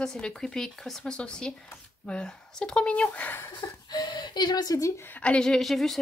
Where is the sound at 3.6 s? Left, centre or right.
Left.